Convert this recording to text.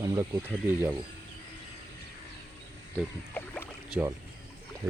আমরা কোথা দিয়ে যাব? দেখুন জল।